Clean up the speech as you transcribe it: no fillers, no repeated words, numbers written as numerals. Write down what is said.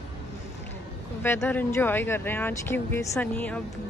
Weather enjoy कर रहे हैं आज क्योंकि सनी अब।